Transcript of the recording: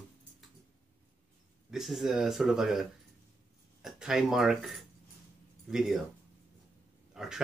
This is a sort of like a time mark video. Our